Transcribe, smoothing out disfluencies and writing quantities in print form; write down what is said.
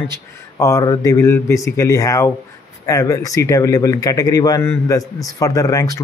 or they will basically have seat available in category 1. The further ranks.